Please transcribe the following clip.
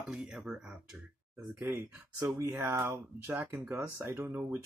Happily ever after. Okay, so we have Jack and Gus. I don't know which